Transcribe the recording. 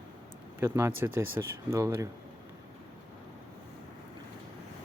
15 тисяч доларів.